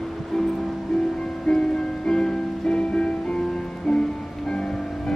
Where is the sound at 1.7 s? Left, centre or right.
Left.